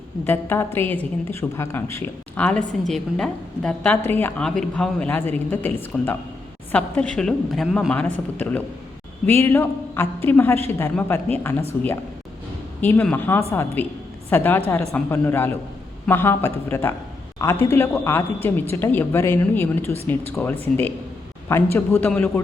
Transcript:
దత్తాత్రేయ జయంతి శుభాకాంక్షలు. ఆలస్యం చేయకుండా దత్తాత్రేయ ఆవిర్భావం ఎలా జరిగిందో తెలుసుకుందాం. సప్తర్షులు బ్రహ్మ మానసపుత్రులు. వీరిలో అత్రి మహర్షి ధర్మపత్ని అనసూయ. ఈమె మహాసాధ్వి, సదాచార సంపన్నురాలు, మహాపతివ్రత. అతిథులకు ఆతిథ్యమిచ్చుట ఎవ్వరైనను ఈమెను చూసి నేర్చుకోవాల్సిందే. పంచభూతములు కూడా.